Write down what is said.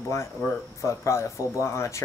Blunt, or fuck, probably a full blunt on a